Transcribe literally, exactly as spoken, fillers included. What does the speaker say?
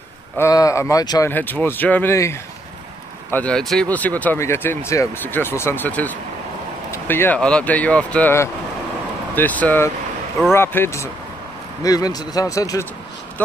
Uh, I might try and head towards Germany. I don't know. See, we'll see what time we get in, see how successful sunset is. But yeah, I'll update you after this uh, rapid movement to the town centre is done.